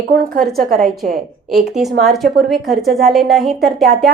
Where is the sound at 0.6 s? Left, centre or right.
Right.